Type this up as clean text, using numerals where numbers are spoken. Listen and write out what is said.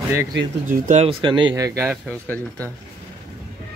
देख रही है तो जूता उसका नहीं है, गायब है उसका जूता।